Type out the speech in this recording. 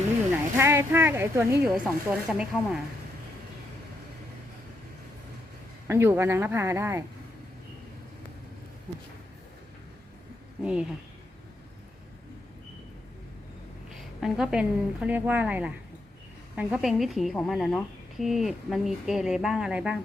รู้อยู่ไหน ถ้าไอตัวนี้อยู่ไอสองตัวนั้นจะไม่เข้ามา มันอยู่กับนางนภาได้ นี่ค่ะ มันก็เป็นเขาเรียกว่าอะไรล่ะ มันก็เป็นวิถีของมันนะเนาะที่มันมีเกเรบ้างอะไรบ้าง